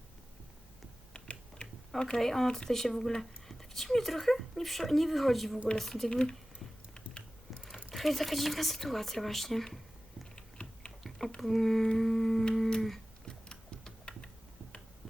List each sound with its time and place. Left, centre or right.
1.1 s typing: centre
2.0 s speech: centre
7.9 s speech: centre
10.3 s typing: centre
11.3 s speech: centre
13.2 s typing: centre